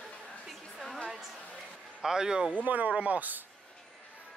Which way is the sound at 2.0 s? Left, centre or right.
Centre.